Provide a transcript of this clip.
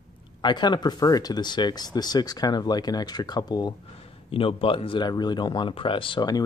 I kind of prefer it to the 6. The 6 kind of like an extra couple, you know, buttons that I really don't want to press. So anyway.